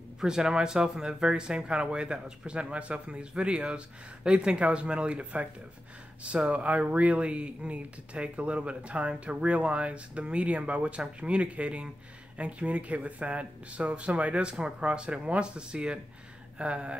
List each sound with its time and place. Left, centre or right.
0.2 s speech: centre